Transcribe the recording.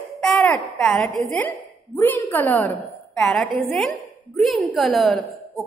Parrot. Parrot is in green color. Parrot is in green color.